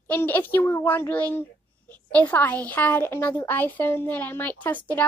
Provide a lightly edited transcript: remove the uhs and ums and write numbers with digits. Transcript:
And if you were wondering if I had another iPhone that I might test it out.